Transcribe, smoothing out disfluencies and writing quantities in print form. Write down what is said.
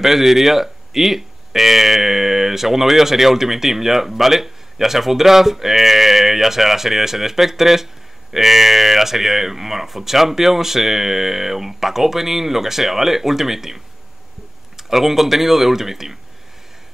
PES diría. Y el segundo vídeo sería Ultimate Team, ya, ¿vale? Ya sea FUT Draft, ya sea la serie de SD Spectres, la serie de, bueno, FUT Champions, un pack opening, lo que sea, ¿vale? Ultimate Team. Algún contenido de Ultimate Team.